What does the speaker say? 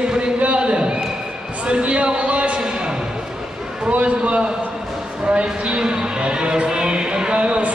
Бригады. Судья Влащенко. Просьба пройти на ковер.